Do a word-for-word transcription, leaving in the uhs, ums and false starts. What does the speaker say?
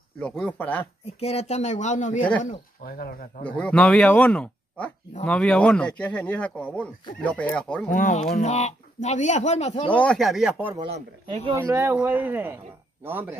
Los fuimos para allá. Es que era tan aguado, no había abono. No había abono. ¿Ah? No había abono. Le eché ceniza con abono. No pega forma. No, abono. No, no había forma solo. No, si había forma, hombre. Es que luego, dice. No, hombre.